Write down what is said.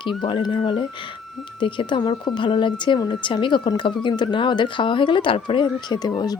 কি বলে না বলে। দেখে তো আমার খুব ভালো লাগছে, মনে হচ্ছে আমি কখন খাবো, কিন্তু না, ওদের খাওয়া হয়ে গেলে তারপরে আমি খেতে বসবো।